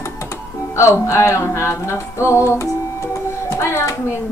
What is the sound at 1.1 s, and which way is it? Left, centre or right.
Music, left.